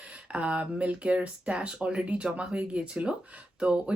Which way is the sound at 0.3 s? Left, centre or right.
Right.